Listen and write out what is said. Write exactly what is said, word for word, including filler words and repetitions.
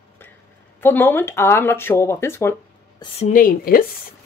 For the moment, I'm not sure what this one's name is.